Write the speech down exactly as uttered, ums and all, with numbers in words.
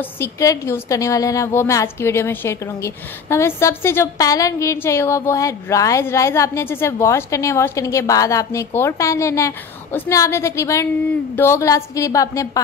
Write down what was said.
Secret use करने वाले हैं ना, वो मैं आज की वीडियो में शेयर करूंगी। तो हमें सबसे जो पहला इंग्रेडिएंट चाहिए होगा वो है राइस। राइस आपने अच्छे से वॉश करने है। वॉश करने के बाद आपने एक और पैन लेना है, उसमें आपने तकरीबन दो गिलास के करीब आपने।